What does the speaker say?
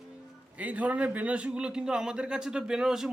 এই ধরনের বেনারসিগুলো কিন্তু আমাদের কাছে তো বেনারসি।